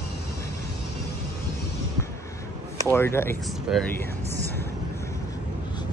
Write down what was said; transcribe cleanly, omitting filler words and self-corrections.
For the experience.